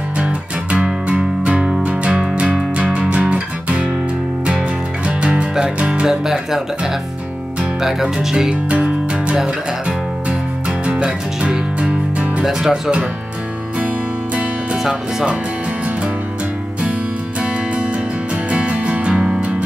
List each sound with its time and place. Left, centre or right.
0.2 s music: right
5.0 s music: right
6.0 s speech: centre
8.6 s music: right
10.9 s music: right
12.4 s speech: centre
13.7 s music: right
14.8 s speech: centre
18.5 s music: right